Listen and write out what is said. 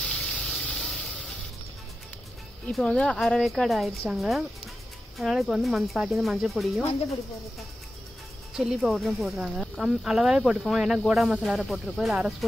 இப்போ வந்து அரை வேக்காடு ஆயிடுச்சாங்க. அதனால் இப்போ வந்து பாட்டி வந்து மஞ்சள் பொடியும் மஞ்சள் பொடி போடுறப்பா சில்லி பவுடரும் போடுறாங்க. அளவாகவே போட்டுக்கோங்க, ஏன்னா கோடா மசாலா வேறு போட்டிருக்கோம். இதில் அரை ஸ்பூன்.